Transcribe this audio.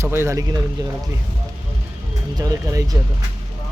सफाई झाली की नाही तुमच्या घरातली? आमच्याकडे करायची आता.